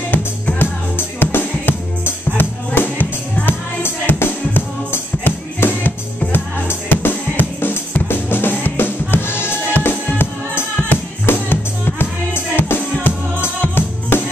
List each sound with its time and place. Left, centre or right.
0.1 s music: left